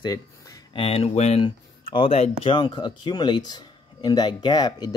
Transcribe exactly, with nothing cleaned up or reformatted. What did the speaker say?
It. And when all that junk accumulates in that gap, it